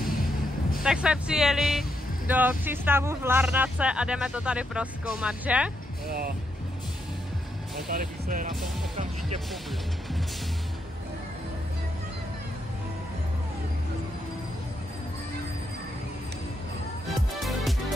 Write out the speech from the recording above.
Tak jsme přijeli do přístavu v Larnace a jdeme to tady prozkoumat, že? Jo. Ale tady by se na to okamžitě pobyl.